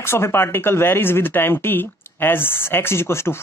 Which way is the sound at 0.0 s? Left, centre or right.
Left.